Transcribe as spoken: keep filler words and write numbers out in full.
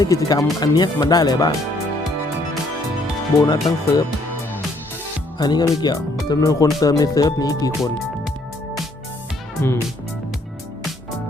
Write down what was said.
กิจกรรมอันเนี้ยมันได้อะไรบ้าง โบนัสตั้งเซิร์ฟ อันนี้ก็ไม่เกี่ยวจำนวนคนเติมในเซิร์ฟนี้กี่คน อืม